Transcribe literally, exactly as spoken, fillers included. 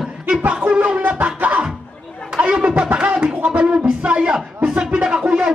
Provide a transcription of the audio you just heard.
Ipakulong na taka! Ayaw mo pataka, di ko kabalo Bisaya. Bisag pinakakuyaw.